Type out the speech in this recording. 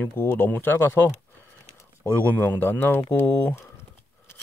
아니고 너무 작아서 얼굴 모양도 안 나오고.